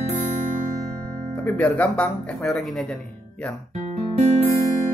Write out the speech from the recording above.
Tapi biar gampang, F mayor yang gini aja nih, yang.